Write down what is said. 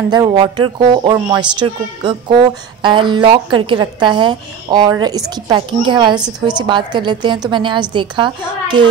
अंदर वाटर को और मॉइस्चर को लॉक करके रखता है। और इसकी पैकिंग के हवाले से थोड़ी सी बात कर लेते हैं। तो मैंने आज देखा कि।